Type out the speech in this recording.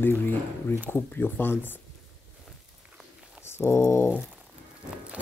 Recoup your funds. So.